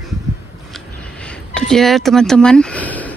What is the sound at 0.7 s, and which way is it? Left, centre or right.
Speech, centre.